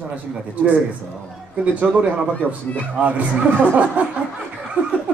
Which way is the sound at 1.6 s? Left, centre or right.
Right.